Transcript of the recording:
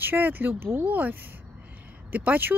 Любовь. Ты почувствуешь.